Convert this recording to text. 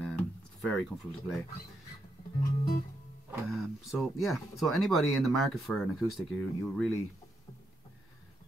It's very comfortable to play. So yeah, so anybody in the market for an acoustic, you really